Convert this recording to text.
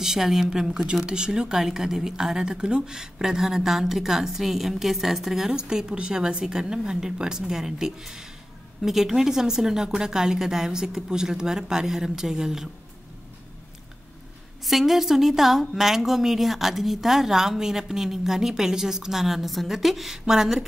జ్యోతిష్యాలయం ప్రముఖ జ్యోతిష్యులు, కాళికాదేవి ఆరాధకులు, ప్రధాన తాంత్రిక శ్రీ ఎంకే శాస్త్రి గారు. స్త్రీ పురుష వశీకరణం 100% గ్యారంటీ. మీకు ఎటువంటి సమస్యలున్నా కూడా కాళికా దైవశక్తి పూజల ద్వారా పరిహారం చేయగలరు. Singer Sunitha mango media అధినేత రామ్ వీరపనేని గారిని పెళ్లి చేసుకున్నానన్న సంగతి మనందరికీ.